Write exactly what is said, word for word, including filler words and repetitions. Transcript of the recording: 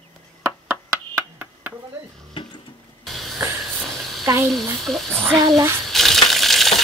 Kailako sala.